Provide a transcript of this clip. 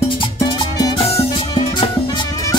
(no speech)